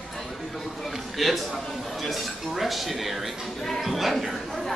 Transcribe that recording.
It's discretionary with the lender.